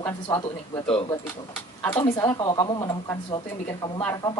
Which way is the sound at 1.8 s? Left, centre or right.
Centre.